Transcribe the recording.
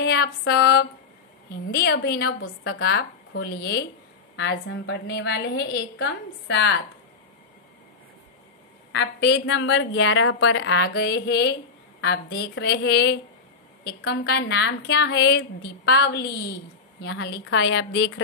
हैं आप सब? हिंदी अभिनव पुस्तक आप खोलिए। आज हम पढ़ने वाले हैं एकम 7। आप पेज नंबर 11 पर आ गए हैं। आप देख रहे हैं एकम का नाम क्या है? दीपावली। यहाँ लिखा है, आप देख।